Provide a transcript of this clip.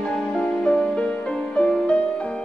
(no speech)